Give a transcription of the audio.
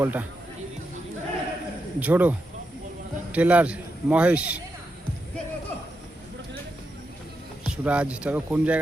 বলটা ঝোড়ো টেলার মহেশ সুরাজ, তবে কোন জায়গা?